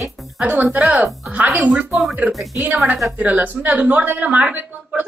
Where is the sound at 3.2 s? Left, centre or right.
Right.